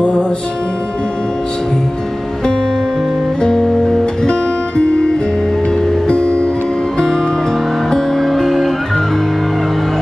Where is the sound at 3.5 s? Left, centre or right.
Centre.